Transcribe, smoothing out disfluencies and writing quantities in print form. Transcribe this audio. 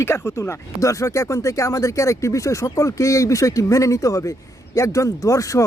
শিকার হতো না। দর্শক, এখন থেকে আমাদেরকে আর একটি বিষয়, সকলকে এই বিষয়টি মেনে নিতে হবে। একজন দর্শক।